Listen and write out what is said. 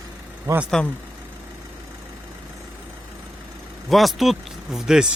Вас там. Вас тут десь.